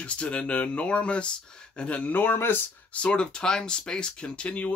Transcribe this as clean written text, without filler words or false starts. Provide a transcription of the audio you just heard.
Just an enormous sort of time-space continuum.